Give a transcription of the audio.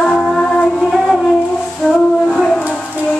Yesu.